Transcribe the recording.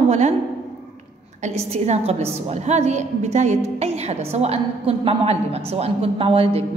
أولا الاستئذان قبل السؤال، هذه بداية أي حدا، سواء كنت مع معلمك، سواء كنت مع والدك.